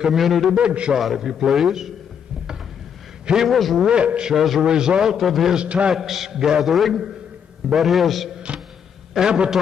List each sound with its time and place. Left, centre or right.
0.0 s a man's voice: centre
0.6 s a man's voice: centre
0.9 s a man's voice: centre
3.4 s a man's voice: centre
3.8 s a man's voice: right
4.3 s a man's voice: centre
5.2 s a man's voice: centre
5.5 s a man's voice: right
5.9 s a man's voice: centre
8.5 s music: right
9.1 s a man's voice: centre